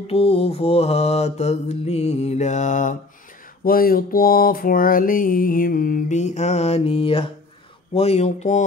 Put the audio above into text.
قطوفها تذليلا. ويطاف عليهم بآنية.